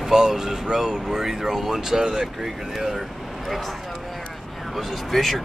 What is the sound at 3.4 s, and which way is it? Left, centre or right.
Speech, centre.